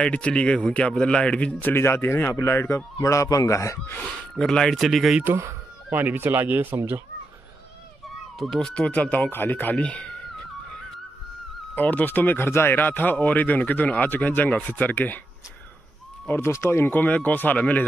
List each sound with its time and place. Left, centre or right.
0.0 s speech: centre
1.7 s speech: left
3.0 s a man's voice: left
4.0 s speech: centre
4.8 s speech: centre
5.9 s speech: right
8.4 s speech: centre
11.7 s speech: left
16.4 s speech: left
16.9 s speech: left